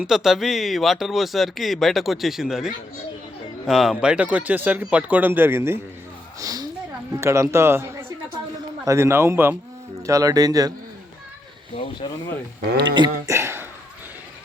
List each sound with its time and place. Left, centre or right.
0.0 s speech: centre; by 5.8 s right
6.4 s a sound: right
7.2 s a man's voice: right
10.1 s speech: right
12.0 s speech: left
12.8 s speech: right
13.2 s throat clearing: right